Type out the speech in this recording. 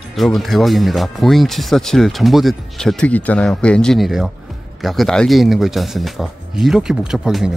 여러분, 대박입니다. 보잉 747 점보 제트기 있잖아요. 그 엔진이래요. 야, 그 날개에 있는 거 있지 않습니까? 이렇게 복잡하게 생겼.